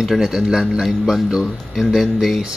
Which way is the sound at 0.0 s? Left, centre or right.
Centre.